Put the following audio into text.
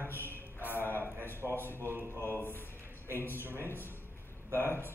As possible of instruments, but